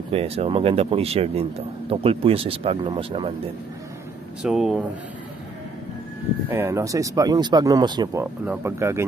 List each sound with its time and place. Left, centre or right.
0.1 s speech: right
4.4 s speech: centre
6.5 s speech: centre